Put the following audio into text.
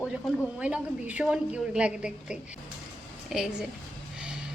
ও যখন ঘুমোয় না, ওকে ভীষণ কিউট লাগে দেখতে। এই যে।